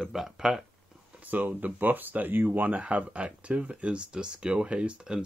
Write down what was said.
The backpack. So the buffs that you want to have active is the skill haste and